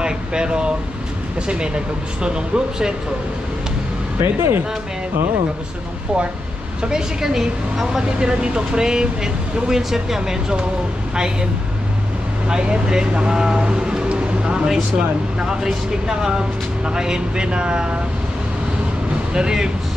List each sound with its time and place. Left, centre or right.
0.0 s speech: right
2.2 s speech: right
4.2 s speech: right
6.8 s speech: centre
8.3 s speech: right
12.4 s speech: right
19.3 s speech: centre